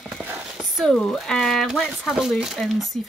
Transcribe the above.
So let's have a look and see if